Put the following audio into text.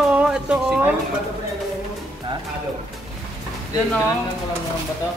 Oh, ito oh. Ha? Yan oh. Ko lang ng bato.